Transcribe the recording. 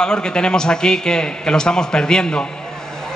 Valor que tenemos aquí que lo estamos perdiendo.